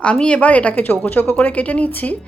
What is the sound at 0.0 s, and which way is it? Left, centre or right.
A woman's voice, left.